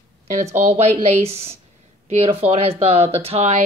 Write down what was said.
And it's all white lace. Beautiful. It has the tie.